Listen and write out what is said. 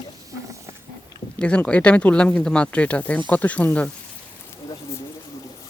দেখছেন, এটা আমি তুললাম কিন্তু মাত্র, এটা দেখেন কত সুন্দর।